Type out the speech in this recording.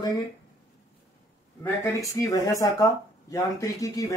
देंगे। मैकेनिक्स की वह शाखा, यांत्रिकी की।